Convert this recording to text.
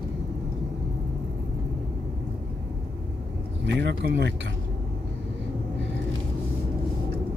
Mira cómo está.